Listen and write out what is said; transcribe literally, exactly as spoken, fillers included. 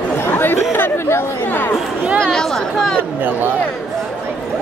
I had vanilla in that. Yeah, vanilla. Vanilla.